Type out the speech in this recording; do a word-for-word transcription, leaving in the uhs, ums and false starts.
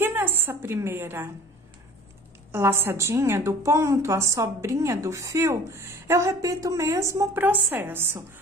E nessa primeira laçadinha do ponto, a sobrinha do fio, eu repito o mesmo processo.